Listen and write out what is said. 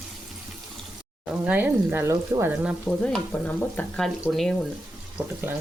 வெங்காயம் இந்த அளவுக்கு வதங்கினா போதும். இப்போ நம்ம தக்காளி ஒன்றே ஒன்று போட்டுக்கலாங்க.